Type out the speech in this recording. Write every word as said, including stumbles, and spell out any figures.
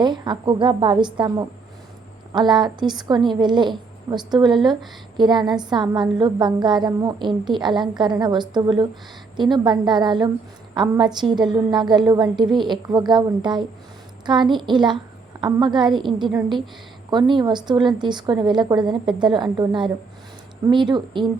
హక్కుగా భావిస్తాము. అలా తీసుకొని వెళ్ళే వస్తువులలో కిరాణా సామాన్లు, బంగారము, ఇంటి అలంకరణ వస్తువులు, తినుబండారాలు, అమ్మ చీరలు, నగలు వంటివి ఎక్కువగా ఉంటాయి. కానీ ఇలా అమ్మగారి ఇంటి నుండి కొన్ని వస్తువులను తీసుకొని వెళ్ళకూడదని పెద్దలు అంటున్నారు. మీరు ఇంటి.